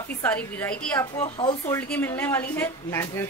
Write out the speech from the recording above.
काफी सारी वैरायटी आपको हाउस होल्ड की मिलने वाली है। 99।